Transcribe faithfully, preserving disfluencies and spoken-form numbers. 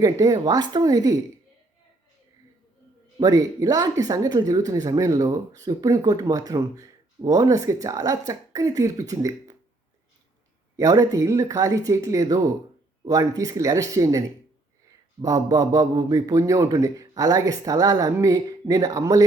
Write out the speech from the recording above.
ఎందుకంటే వాస్తవం ఇది. మరి ఇలాంటి సంఘటనలు జరుగుతున్న సమయంలో సుప్రీంకోర్టు మాత్రం ఓనర్స్కి చాలా చక్కని తీర్పిచ్చింది. ఎవరైతే ఇల్లు ఖాళీ చేయట్లేదో వాడిని తీసుకెళ్ళి అరెస్ట్ చేయండి అని. బాబా బాబు, మీ పుణ్యం ఉంటుంది. అలాగే స్థలాలు అమ్మి నేను అమ్మలే.